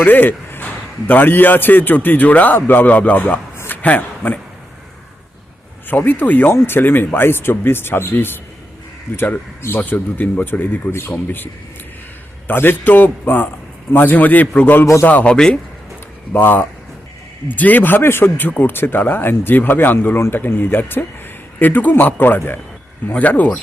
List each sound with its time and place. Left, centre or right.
0.0 s a man's voice: left
3.7 s a sound: left
5.9 s a man's voice: left
6.5 s speech: left
10.9 s speech: left
12.5 s a man's voice: left
15.3 s speech: centre
16.3 s speech: left
18.4 s a man's voice: left